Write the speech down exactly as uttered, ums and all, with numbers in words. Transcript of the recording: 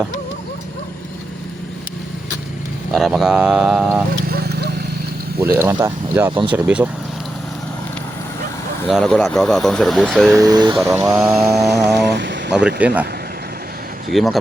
Para maka uli man ta. Ya aton service oh. Ginalagaw-lagaw ta aton service ay para ma ma-break in ah. Sige mga.